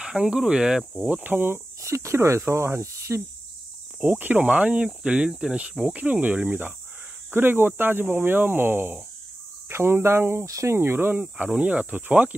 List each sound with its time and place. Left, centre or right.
0.0 s speech: centre
1.0 s speech: right
1.8 s speech: right
4.0 s speech: right
10.4 s speech: right
10.8 s speech: right